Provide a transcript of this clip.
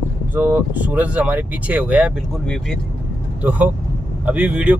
जो सूरज हमारे पीछे हो गया है बिल्कुल विपरीत। तो अभी वीडियो।